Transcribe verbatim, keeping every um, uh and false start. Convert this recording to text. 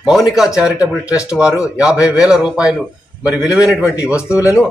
Mounika charitable trust వారు యాభై వేల రూపాయలు మరి విలువైనటువంటి వస్తువులను.